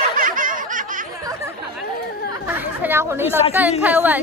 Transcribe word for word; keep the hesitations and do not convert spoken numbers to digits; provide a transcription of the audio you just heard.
参加婚礼了，感慨万。